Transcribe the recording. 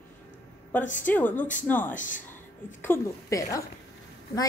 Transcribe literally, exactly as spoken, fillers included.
But it's still, it looks nice. It could look better.